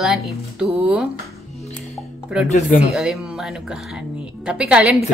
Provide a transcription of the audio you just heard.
Itu produksi oleh Manuka Honey. Tapi kalian bisa